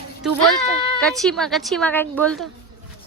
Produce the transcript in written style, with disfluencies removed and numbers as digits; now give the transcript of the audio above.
તું બોલ તો કચ્છીમાં, કચ્છીમાં કંઈક બોલતો.